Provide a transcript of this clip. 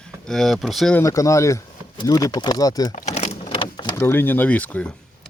Просили на каналі люди показати управління навіскою.